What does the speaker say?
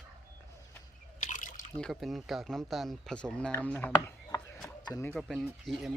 นี่ก็เป็นกากน้ำตาลผสมน้ำนะครับ ส่วนนี้ก็เป็น EM.